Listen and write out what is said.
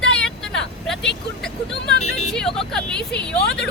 ఎత్తున ప్రతి కుటుంబం నుంచి ఒక్కొక్క బీసీ యోధుడు.